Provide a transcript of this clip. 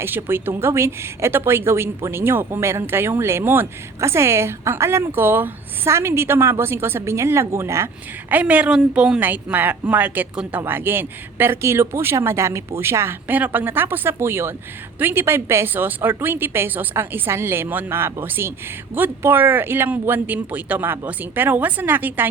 Nais nyo po itong gawin, ito po ay gawin po ninyo kung meron kayong lemon. Kasi ang alam ko, sa amin dito mga bossing ko sa Biñan, Laguna, ay meron pong night market kung tawagin. Per kilo po siya, madami po siya. Pero pag natapos na po yun, 25 pesos or 20 pesos ang isang lemon mga bossing. Good for ilang buwan din po ito mga bossing. Pero once na nakita